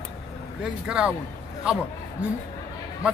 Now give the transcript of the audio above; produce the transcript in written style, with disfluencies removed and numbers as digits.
Léegi garaawul, xam nga ñun.